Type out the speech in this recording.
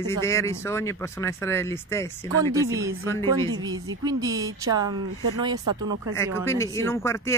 Desideri, sogni possono essere gli stessi, no? Condivisi, quindi per noi è stata un'occasione. Ecco, quindi in un quartiere.